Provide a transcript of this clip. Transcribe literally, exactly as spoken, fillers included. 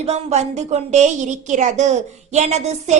செல்வம் வந்து கொண்டே இருக்கிறது. எனது.